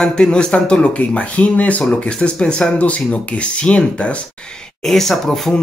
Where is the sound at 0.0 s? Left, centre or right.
Centre.